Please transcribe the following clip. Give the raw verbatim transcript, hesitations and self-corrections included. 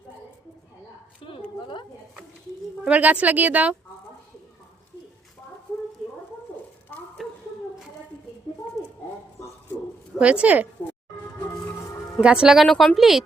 এবার গাছ লাগিয়ে দাও। হয়েছে গাছ লাগানো কমপ্লিট?